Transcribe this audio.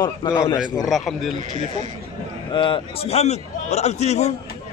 ما عطاوناش. والرقم ديال التليفون؟ سي محمد، رقم التليفون.